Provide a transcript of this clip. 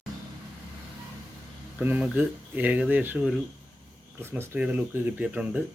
ഇപ്പം നമുക്ക് ഏകദേശം ഒരു ക്രിസ്മസ് ട്രീയുടെ ലുക്ക് കിട്ടിയിട്ടുണ്ട്.